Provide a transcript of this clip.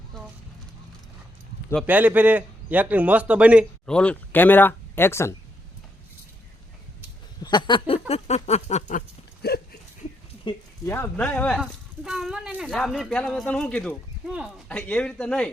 તો જો પહેલી ફેરી એક્ટિંગ મસ્ત બની. Roll camera action. એમ નહીં હવે. તો મને ને. એમ નહીં, પહેલા મેં તને શું કીધું? હું? એવી રીતે નહીં.